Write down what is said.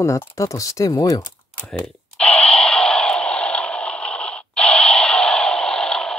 うなったとしてもよ。はい。